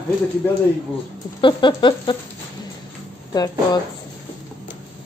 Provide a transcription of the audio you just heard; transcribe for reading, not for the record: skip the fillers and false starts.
Это тебя доить будут. Так вот.